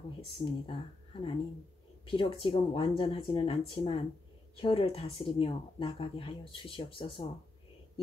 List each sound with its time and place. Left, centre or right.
0.2 s speech: left